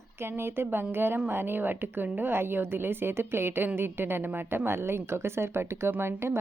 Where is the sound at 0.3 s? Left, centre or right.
Right.